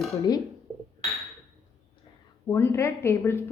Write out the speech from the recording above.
பொடி, 1.5 டேபிள்.